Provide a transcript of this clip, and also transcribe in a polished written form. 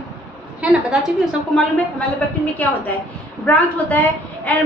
है ना, बता चुकी हूँ, सबको मालूम है। एमाइलोपेक्टिन में क्या होता है, ब्रांच होता है। एंड।